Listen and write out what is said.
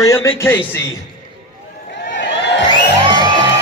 McCasey.